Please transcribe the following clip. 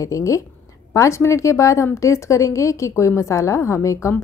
देंगे। 5 मिनट के बाद हम टेस्ट करेंगे कि कोई मसाला हमें कम।